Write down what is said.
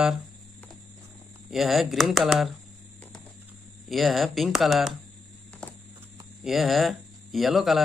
यह है green colour, यह है पिंक कलर, यह है येलो कलर।